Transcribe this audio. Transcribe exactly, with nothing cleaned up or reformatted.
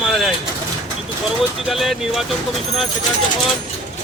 মারা যায়নি। কিন্তু পরবর্তীকালে নির্বাচন কমিশনার সেটা যখন